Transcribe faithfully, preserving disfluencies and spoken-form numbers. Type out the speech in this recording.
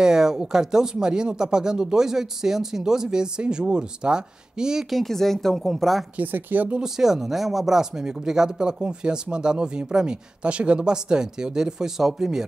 O cartão Submarino tá pagando dois mil e oitocentos em doze vezes sem juros, tá? E quem quiser então comprar, que esse aqui é do Luciano, né? Um abraço, meu amigo. Obrigado pela confiança em mandar novinho pra mim. Tá chegando bastante, o dele foi só o primeiro.